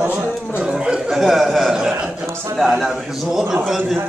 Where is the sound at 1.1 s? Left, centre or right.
Centre.